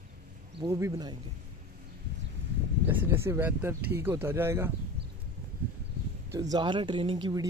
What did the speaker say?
वो भी बनाएंगे। जैसे जैसे वेदर ठीक होता जाएगा तो ज़ाहिर है ट्रेनिंग की वीडियो।